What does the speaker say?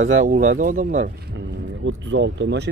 Uradi odamlar. 36 mashina.